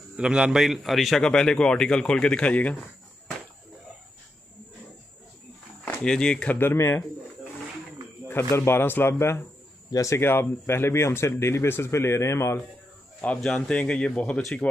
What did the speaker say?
रमज़ान भाई, अरीशा का पहले कोई आर्टिकल खोल के दिखाइएगा। ये जी एक खद्दर में है, खद्दर 12 स्लब है। जैसे कि आप पहले भी हमसे डेली बेसिस पे ले रहे हैं माल, आप जानते हैं कि ये बहुत अच्छी।